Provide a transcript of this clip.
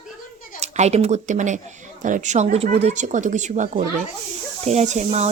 Item করতে মানে তারা একটু সংকোচ বোধ হচ্ছে, কত কিছু বা করবে, ঠিক আছে। মা।